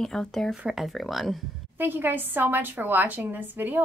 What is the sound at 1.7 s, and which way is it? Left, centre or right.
Speech, right.